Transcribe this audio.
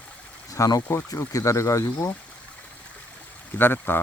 사놓고 쭉 기다려 가지고 기다렸다.